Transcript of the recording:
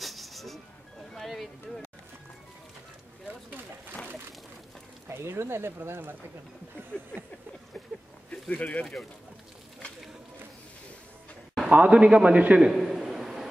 കൈ കഴുകുന്നതല്ലേ പ്രധാനം, മരത്തേക്കാണ്. ആധുനിക മനുഷ്യന്.